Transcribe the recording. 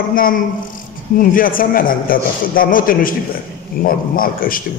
N-am, în viața mea n-am cântat asta, dar note nu știi. Normal că știu.